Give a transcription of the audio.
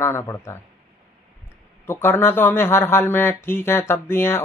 आना पड़ता है। तो करना तो हमें हर हाल में है, ठीक है तब भी है।